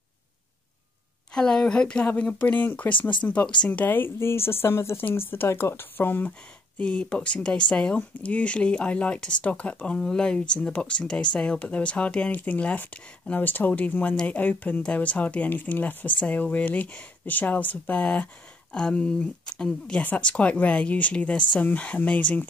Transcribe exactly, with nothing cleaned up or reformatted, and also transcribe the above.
Hello, hope you're having a brilliant Christmas and Boxing Day. These are some of the things that I got from the Boxing Day sale. Usually I like to stock up on loads in the Boxing Day sale, but there was hardly anything left, and I was told even when they opened there was hardly anything left for sale really. The shelves were bare, um, and yes, that's quite rare. Usually there's some amazing